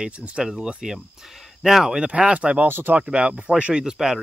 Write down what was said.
Instead of the lithium. Now, in the past, I've also talked about, before I show you this battery,